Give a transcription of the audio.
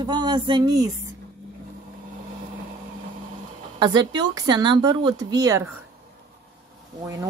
За низ. А запекся наоборот вверх. Ой, ну.